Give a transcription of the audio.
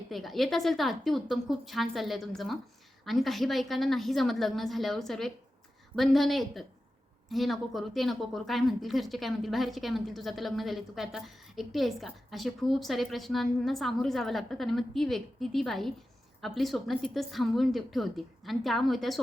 येते का? येत असेल तर अतिउत्तम, खूप छान चाललं आहे तुमचं मग. आणि काही बायकांना नाही जमत, लग्न झाल्यावर सर्व बंधनं येतात, हे नको करू, ते नको करू, काय म्हणतील घरचे, काय म्हणतील बाहेरचे, काय म्हणतील, तुझं आता लग्न झाले, तू काय आता एकटी आहेस का, असे खूप सारे प्रश्नांना सामोरे जावं लागतात. आणि मग ती व्यक्ती, ती बाई आपली स्वप्न तिथंच थांबवून ठेवते आणि त्यामुळे त्या.